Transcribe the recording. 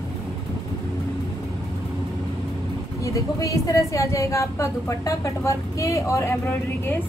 ये देखो भाई इस तरह से आ जाएगा आपका दुपट्टा कटवर्क के और एम्ब्रॉयडरी के।